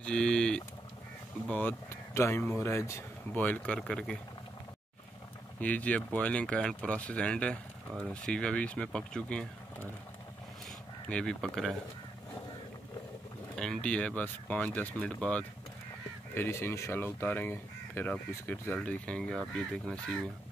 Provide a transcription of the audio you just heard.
जी बहुत टाइम हो रहा है बॉईल कर कर के। ये जी अब बॉइलिंग का and process and है और सीवियाँ भी इसमें पक चुकी हैं और ये भी पक रहा है, एंड he है बस 5-10 मिनट बाद फिर इसे इंशाल्लाह उतारेंगे, फिर आपको इसके रिजल्ट दिखाएंगे। आप ये देखना सीवियाँ।